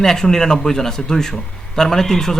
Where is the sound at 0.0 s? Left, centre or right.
Centre.